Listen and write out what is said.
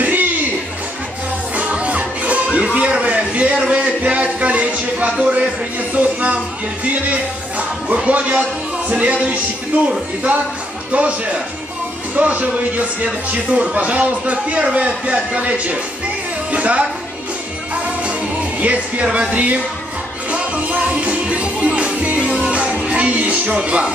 Три! И первые пять колечек, которые принесут нам дельфины, выходят в следующий тур. Итак, кто же выйдет в следующий тур? Пожалуйста, первые пять колечек. Итак, есть первые три. И еще два.